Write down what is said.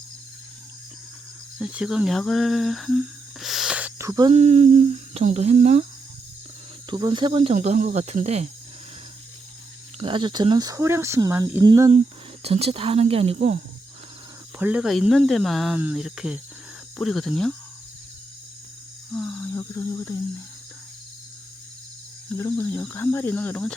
지금 약을 한 두 번 정도 했나? 두 번, 세 번 정도 한 것 같은데, 아주 저는 소량씩만 있는, 전체 다 하는 게 아니고 벌레가 있는 데만 이렇게 뿌리거든요. 아, 여기도 있네. 이런 거는 여기 한 마리 있는 거 이런 건.